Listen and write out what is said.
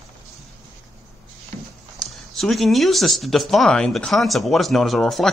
So we can use this to define the concept of what is known as a reflection.